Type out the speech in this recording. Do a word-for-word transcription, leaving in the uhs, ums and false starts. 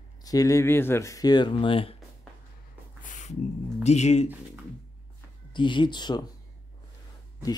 Телевизор фирмы Digi, Digitsu.